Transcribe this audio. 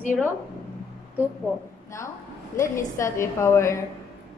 024. Now, let me start with our